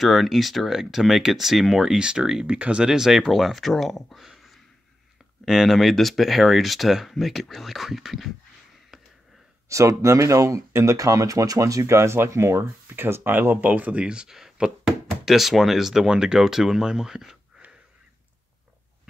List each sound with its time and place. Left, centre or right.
0.0 s speech: centre
2.0 s speech: centre
2.4 s speech: right
2.9 s speech: centre
4.3 s a sound: centre
5.4 s speech: centre
9.7 s speech: right
12.5 s speech: right
13.9 s speech: centre